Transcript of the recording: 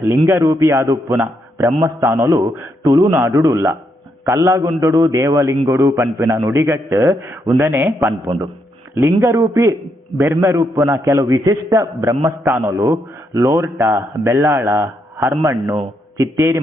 ಲಿಂಗರೂಪಿಯಾದುಪ್ಪುನ ಬ್ರಹ್ಮಸ್ಥಾನೊಲು ತುಳುನಾಡುಡುಲ್ಲ. ಕಲ್ಲಗುಂಡೊಡು ದೇವಲಿಂಗೊಡು ಪನ್ಪಿನ ನುಡಿಗಟ್ಟು ಉಂದನೆ ಪನ್ಪುಂಡು. ಲಿಂಗರೂಪಿ ಬೆರ್ಮೆರುಪ್ಪುನ ಕೆಲವು ವಿಶಿಷ್ಟ ಬ್ರಹ್ಮಸ್ಥಾನೊಲು ಲೋರ್ಟ, ಬೆಲ್ಲಾಳ, ಹರ್ಮಣ್ಣು, ಚಿತ್ತೇರಿ.